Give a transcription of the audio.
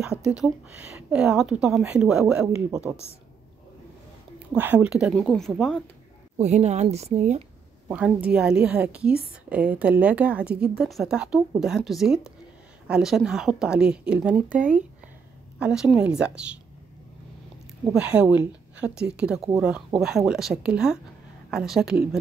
حطيتهم عطوا طعم حلو قوي قوي للبطاطس. وأحاول كده ادمجهم في بعض. وهنا عندي صينية وعندي عليها كيس تلاجة عادي جدا، فتحته ودهنته زيت علشان هحط عليه البانيه بتاعي علشان ما يلزقش. وبحاول خدت كده كورة وبحاول اشكلها على شكل البانيه.